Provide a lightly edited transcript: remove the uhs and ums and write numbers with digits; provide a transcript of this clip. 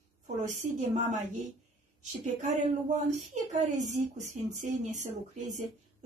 Folosit de mama ei și pe care îl lua în fiecare zi cu sfințenie să lucreze.